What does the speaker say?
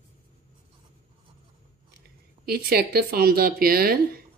Each factor forms a pair.